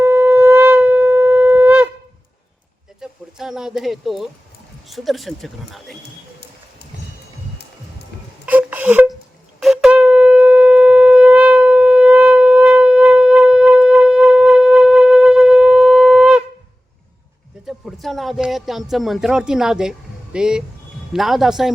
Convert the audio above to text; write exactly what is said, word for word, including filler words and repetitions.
त्याच्या पुढचा नाद आहे तो सुदर्शन चक्रनाद आहे. त्याच्या पुढचा नाद आहे ते आमचं मंत्रावरती नाद आहे. ते नाद असा आहे.